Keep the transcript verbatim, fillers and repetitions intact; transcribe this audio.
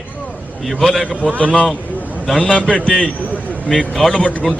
ఇవ్వలేకపోతున్నాం. దండం పెట్టి మీ కాళ్ళు పట్టుకుంటాం.